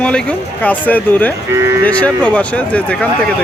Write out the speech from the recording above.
আলাইকুম, কাছে দূরে দেশে প্রবাসে যে যেখান থেকে।